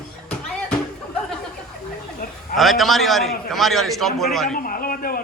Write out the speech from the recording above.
હવે તમારી વારી, તમારી વારી સ્ટોપ બોલવાની. હાલવા દેવાનું.